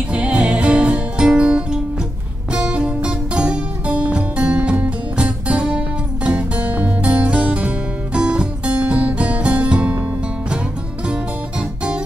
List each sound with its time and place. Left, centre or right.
0.1 s music: centre